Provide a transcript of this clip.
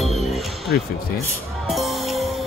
315.